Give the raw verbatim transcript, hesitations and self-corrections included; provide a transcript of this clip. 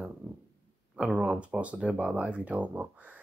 I don't know what I'm supposed to do about that if you don't though.